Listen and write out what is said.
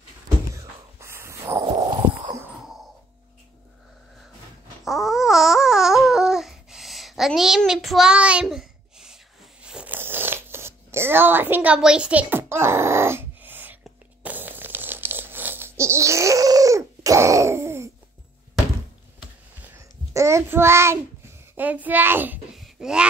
Oh, I need me prime. Oh, I think I wasted. Prime. Prime.